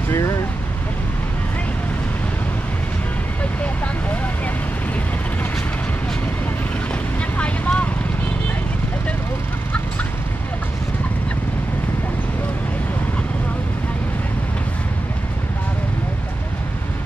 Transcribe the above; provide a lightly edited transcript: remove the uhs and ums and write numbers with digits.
Beer.